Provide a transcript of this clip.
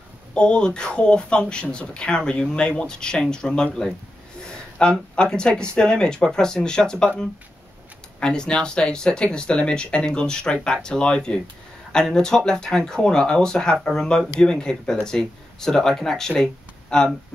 All the core functions of a camera you may want to change remotely. I can take a still image by pressing the shutter button, and it's now staged, taken a still image and then gone straight back to live view. And in the top left-hand corner, I also have a remote viewing capability so that I can actually